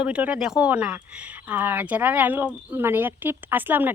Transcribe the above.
ভিডিওটা দেখো না। আর যারা আমি মানে অ্যাক্টিভ আসলাম না।